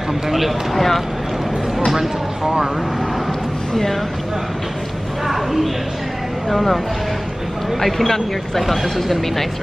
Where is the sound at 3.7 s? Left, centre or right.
Centre.